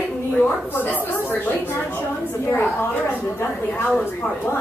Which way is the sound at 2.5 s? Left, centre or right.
Left.